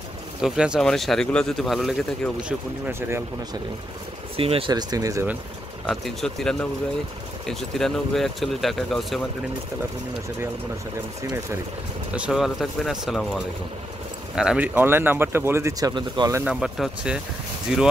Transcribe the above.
তো ফ্রেন্ডস, আমার এই শাড়িগুলো যদি ভালো লেগে থাকে অবশ্যই পূর্ণিমা শাড়ি, আলপনা শাড়ি, সিমা শাড়ি থেকে নিয়ে যাবেন। আর 393/41 ঢাকা গাউসিয়া মার্কেটের নিচতলা পূর্ণিমা শাড়ি, আলপনা শাড়ি এবং সিমা শাড়ি। তো সবাই ভালো থাকবেন, আসসালামু আলাইকুম। আর আমি অনলাইন নাম্বারটা বলে দিচ্ছি আপনাদেরকে। অনলাইন নাম্বারটা হচ্ছে 0।